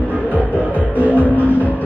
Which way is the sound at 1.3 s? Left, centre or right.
Left.